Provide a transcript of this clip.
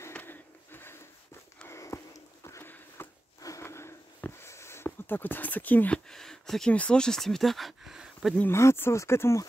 Вот так вот с такими сложностями, да, подниматься вот к этому.